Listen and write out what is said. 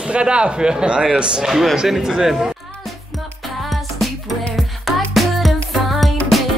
Drei dafür. Nice, cool. Schön, dich zu sehen. I left my past deep where I couldn't find it.